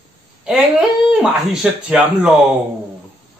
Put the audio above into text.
Engmah hi hrethiam lo.